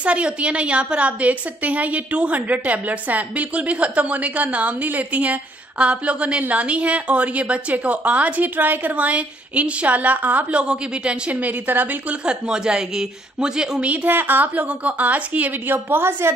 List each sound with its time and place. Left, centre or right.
0.0 s a woman's voice: right
10.6 s a woman's voice: centre
12.3 s a woman's voice: centre
14.0 s a woman's voice: right